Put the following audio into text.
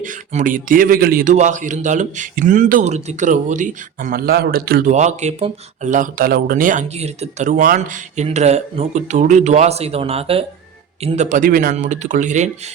நம்முடைய தேவைகள் எதுவாக இருந்தாலும் இந்த ஒரு திக்ரை ஓதி நம் அல்லாஹ்விடத்தில் துஆ கேட்போம். அல்லாஹ் தாலா உடனே அங்கீகரித்து தருவான் என்ற நோக்கத்தோடு துஆ செய்தவனாக இந்த பதிவை நான் முடித்துக் கொள்கிறேன்.